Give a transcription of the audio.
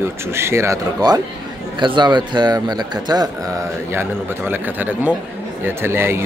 Share አድርገዋል። ከዛ በተመለከተ ያንኑ በተመለከተ ደግሞ የተለያዩ